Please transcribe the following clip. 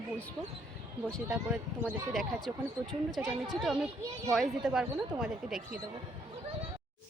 বসবো, বসে তারপরে তোমাদেরকে দেখাচ্ছি। ওখানে প্রচণ্ড চেঁচামেচি, তো আমি ভয়েস দিতে পারবো না, তোমাদেরকে দেখিয়ে দেবো।